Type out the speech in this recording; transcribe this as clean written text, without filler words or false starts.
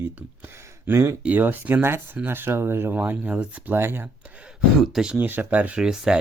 Ну і ось кінець нашого виживання летсплея. Фу, точніше, першої серії.